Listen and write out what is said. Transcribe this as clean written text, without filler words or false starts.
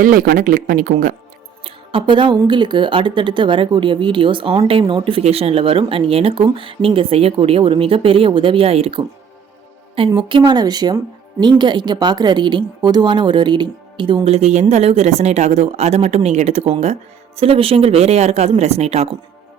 Bell ஐக்கானை click பண்ணிக்கோங்க. அப்போ தான் உங்களுக்கு அடுத்தடுத்து வரக்கூடிய videos on time நோட்டிஃபிகேஷனில் வரும். அண்ட் எனக்கும் நீங்கள் செய்யக்கூடிய ஒரு மிகப்பெரிய உதவியாக இருக்கும். அண்ட் முக்கியமான விஷயம், நீங்கள் இங்கே பார்க்குற ரீடிங் பொதுவான ஒரு ரீடிங். இது உங்களுக்கு எந்த அளவுக்கு ரெசனேட் ஆகுதோ அதை மட்டும் நீங்கள் எடுத்துக்கோங்க. சில விஷயங்கள் வேறு யாருக்காவது ரெசனேட் ஆகும்.